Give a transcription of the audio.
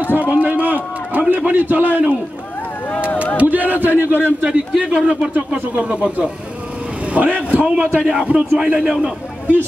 छ भन्दैमा हामीले पनि चलाएनौँ। बुझेर चाहिँ नि गऱ्यौँ चाहिँ के गर्नुपर्छ, कसो गर्नुपर्छ। हरेक ठाउँमा चाहिँ आफ्नो ज्वाइँलाई ल्याउन। 30।